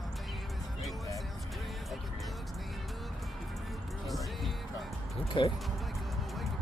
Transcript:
Straight back, up here. Okay.